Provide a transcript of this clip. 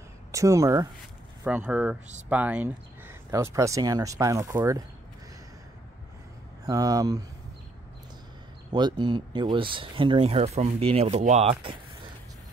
Tumor from her spine that was pressing on her spinal cord. It was hindering her from being able to walk.